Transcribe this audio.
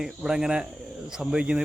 ഇവിടെ ഇങ്ങനെ സംഭവിക്കുന്നത്.